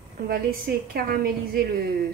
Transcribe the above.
On va laisser caraméliser le